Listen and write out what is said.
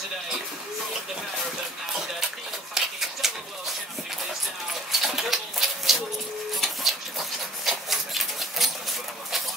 Today from the pair of them, and Neil Fachie, double world champion, is now a double Commonwealth champion.